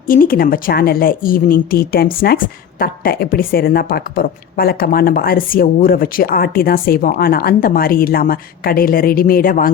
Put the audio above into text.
இன்றைக்கி நம்ம சேனலில் evening tea time snacks தட்டை எப்படி செய்கிறதுதான் பார்க்க போகிறோம். வழக்கமாக நம்ம அரிசியை ஊற வச்சு ஆட்டி தான் செய்வோம். ஆனால் அந்த மாதிரி இல்லாமல் கடையில் ரெடிமேடாக.